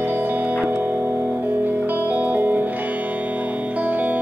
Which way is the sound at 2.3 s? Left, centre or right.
Right.